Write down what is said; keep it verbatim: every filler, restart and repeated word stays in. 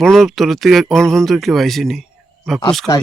বন দপ্তরের থেকে এখন পর্যন্ত কেউ আইসিনি বা খোঁজ খবর?